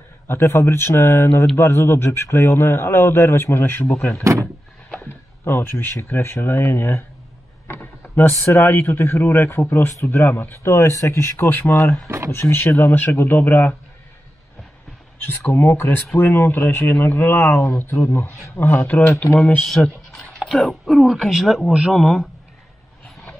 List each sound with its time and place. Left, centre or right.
0.3 s a man's voice: left
4.2 s speech: right
5.4 s a man's voice: left
7.6 s a sound: left
8.5 s a man's voice: left
15.2 s a man's voice: left
20.2 s speech: centre